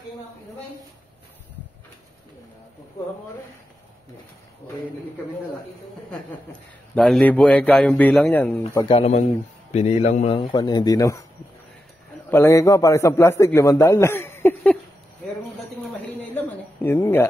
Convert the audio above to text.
1,000 eka yung bilang niyan. Pagka naman binilang mo ng kwan, hindi naman. Palagay ko, para isang plastic, 500 lang. Meron dating na mahina yung laman eh. Yun nga.